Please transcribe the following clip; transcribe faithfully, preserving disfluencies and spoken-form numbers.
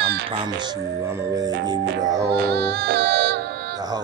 I promise you, I'ma really give you the whole, the whole.